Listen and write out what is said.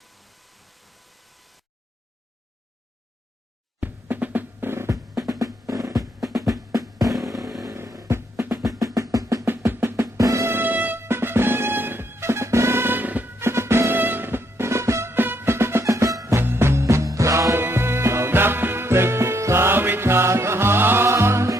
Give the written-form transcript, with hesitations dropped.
เรานักศึกษาวิชาทหาร